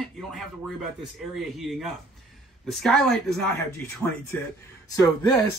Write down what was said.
You don't have to worry about this area heating up. The Skylite does not have G20 tint, so this